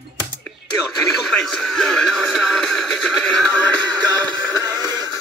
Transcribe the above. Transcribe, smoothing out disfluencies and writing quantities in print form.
Ordini, ricompensa.